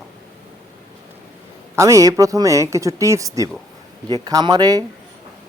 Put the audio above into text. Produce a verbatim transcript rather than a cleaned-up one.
আমি প্রথমে কিছু টিপস দিব যে খামারে।